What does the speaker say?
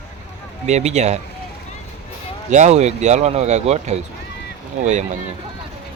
બે બીજા હે. જાવું એક દી હાલવાનું કાંઈ ગોઠવીશું. શું હોય એમાં અહીંયા.